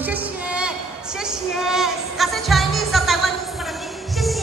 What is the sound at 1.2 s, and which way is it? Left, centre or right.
Music, centre.